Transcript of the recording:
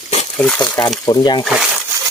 เพิ่นต้องการฝนอย่างคัก